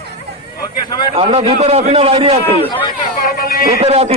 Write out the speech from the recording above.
আমরা ভিতরে আছি না বাইরে আছি? ভিতরে আছি।